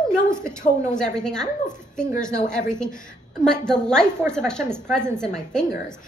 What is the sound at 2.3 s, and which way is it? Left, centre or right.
Speech, left.